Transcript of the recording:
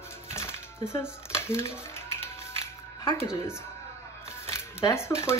This has two packages. Best before.